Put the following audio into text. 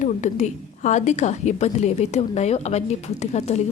ఉంటుంది. ఆర్థిక ఇబ్బందులు ఏవైతే ఉన్నాయో అవన్నీ పూర్తిగా తొలగి.